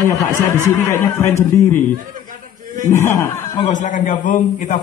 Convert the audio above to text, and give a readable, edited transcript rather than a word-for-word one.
Ya Pak, saya di sini kayaknya keren sendiri. Nah, monggo silakan gabung kita.